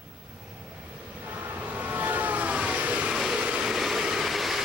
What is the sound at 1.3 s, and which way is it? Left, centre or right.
Vehicle, centre.